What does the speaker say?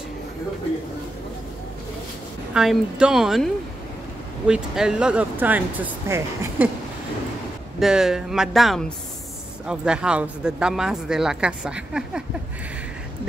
I'm done with a lot of time to spare. The madams of the house, the damas de la casa.